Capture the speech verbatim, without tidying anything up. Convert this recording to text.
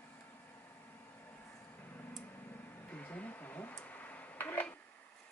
괜찮을까요?